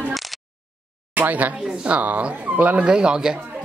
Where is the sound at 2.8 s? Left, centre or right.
Centre.